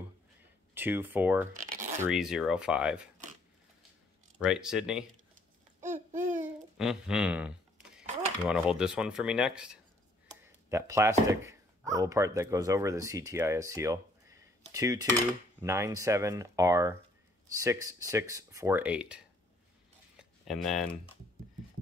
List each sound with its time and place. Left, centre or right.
0.7 s speech: centre
4.4 s speech: centre
5.8 s babbling: right
6.4 s babbling: centre
8.5 s speech: centre
20.2 s a sound: centre